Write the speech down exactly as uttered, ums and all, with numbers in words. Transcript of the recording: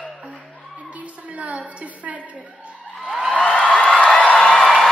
Uh, and give some love to Frederick.